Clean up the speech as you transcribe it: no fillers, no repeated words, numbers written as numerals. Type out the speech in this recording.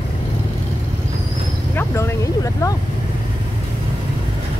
Góc đường này nghỉ du lịch luôn.